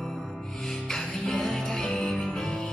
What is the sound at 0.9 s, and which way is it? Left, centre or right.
Music, centre.